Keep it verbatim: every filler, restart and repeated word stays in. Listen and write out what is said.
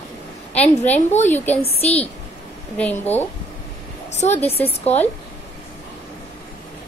And rainbow, you can see rainbow. So this is called.